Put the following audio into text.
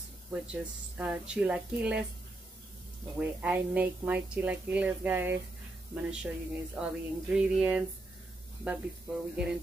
Which is chilaquiles. The way I make my chilaquiles, guys. I'm gonna show you guys all the ingredients. But before we get into